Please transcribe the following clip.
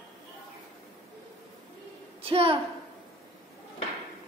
6.